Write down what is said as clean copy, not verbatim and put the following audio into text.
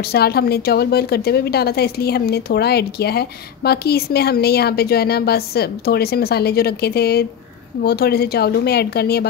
Salt हमने चावल boil करते हुए भी डाला था, इसलिए हमने थोड़ा ऐड किया है। बाकी इसमें हमने यहाँ पे जो है ना बस थोड़े से मसाले जो रखे थे वो थोड़े से चावलों में ऐड कर लिए।